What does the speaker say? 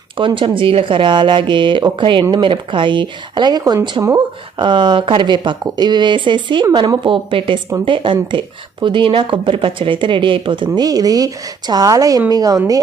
కొంచెం జీలకర్ర, అలాగే ఒక ఎండుమిరపకాయ, అలాగే కొంచెము కరివేపాకు ఇవి వేసేసి మనము పోపు పెట్టేసుకుంటే అంతే, పుదీనా కొబ్బరి పచ్చడి అయితే రెడీ అయిపోతుంది. ఇది చాలా ఎమ్మీగా ఉంది.